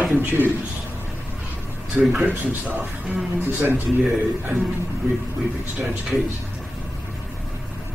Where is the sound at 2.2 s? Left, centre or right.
Right.